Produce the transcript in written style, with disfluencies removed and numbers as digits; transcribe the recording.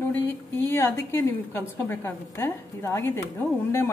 ನೋಡಿ, ಈ ಅದಕ್ಕೆ ನೀವು ಕಲಿಸ್ಕೋಬೇಕಾಗುತ್ತೆ. ಇದಾಗಿದೆ, ಇದು ಉಂಡೆ.